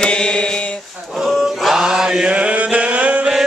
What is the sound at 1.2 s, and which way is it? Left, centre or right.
Chant, centre.